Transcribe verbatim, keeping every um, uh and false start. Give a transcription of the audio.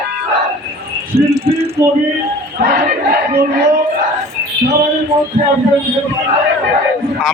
শিল্পী, কবি বলবো, সবাই মঞ্চে আসবেন।